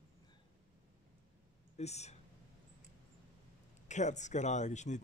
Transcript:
Ist kerzgerade geschnitten.